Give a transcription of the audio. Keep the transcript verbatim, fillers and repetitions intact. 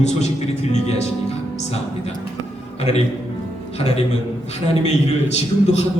소식들이 들리게 하시니 감사합니다. 하나님, 하나님은 하나님의 일을 지금도 하고